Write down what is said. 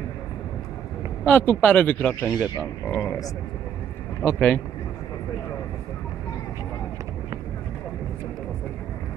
A tu parę wykroczeń, wie pan. O, jasne. Okej.